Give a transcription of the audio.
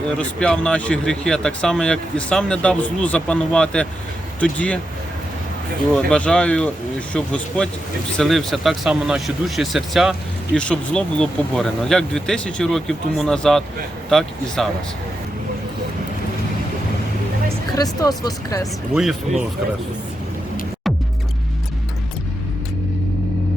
Розп'яв наші гріхи, так само, як і сам не дав злу запанувати тоді. То бажаю, щоб Господь вселився так само в наші душі, серця, і щоб зло було поборено, як 2000 років тому назад, так і зараз. Христос Воскрес! Воістину воскрес!